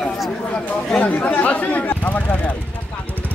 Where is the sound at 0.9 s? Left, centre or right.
Left.